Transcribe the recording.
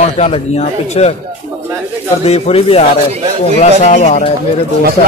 رونقاں لگیاں۔ پچھے پردیپ ہوری وی آ رہے، بھونگلا صاحب آ رہے، میرے دوست۔